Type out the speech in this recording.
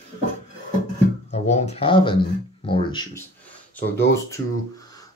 I won't have any more issues. So those two